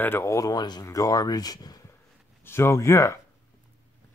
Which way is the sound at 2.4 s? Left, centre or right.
Left.